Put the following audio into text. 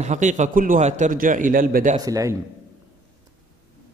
حقيقة كلها ترجع إلى البداء في العلم.